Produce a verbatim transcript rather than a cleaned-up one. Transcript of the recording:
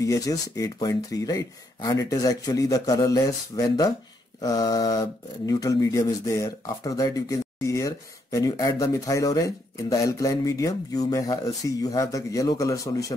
P H is eight point three, right? And it is actually the colorless when the uh, neutral medium is there. After that, you can see here, when you add the methyl orange in the alkaline medium, you may see you have the yellow color solution.